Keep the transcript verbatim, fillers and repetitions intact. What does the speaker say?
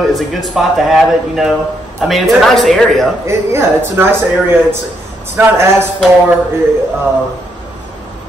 It's a good spot to have it, you know. I mean, it's Yeah, a nice area. It, yeah, it's a nice area. It's it's not as far. Uh,